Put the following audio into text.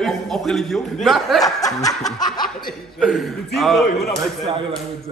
Auf Religion? Nein. Wir ziehen durch, 100%. 6 Tage lang mit.